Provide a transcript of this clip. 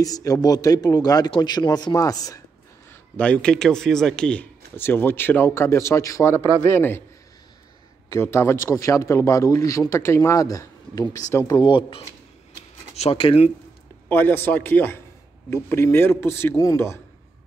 Eu botei pro lugar e continua a fumaça. Daí o que que eu fiz aqui? Assim, eu vou tirar o cabeçote fora para ver, né? Que eu tava desconfiado pelo barulho junto à queimada, de um pistão pro outro. Só que ele, olha só aqui, ó, do primeiro pro segundo, ó.